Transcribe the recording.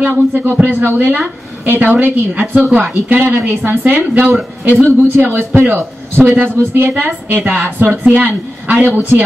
Laguntzeko prest gaudela, eta horrekin atzokoa ikaragarria izan zen, gaur ez dut gutxiago espero zuetaz guztietaz, eta 8an are gutxiago.